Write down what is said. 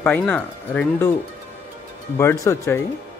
పైన రెండు బర్డ్స్ వచ్చాయి.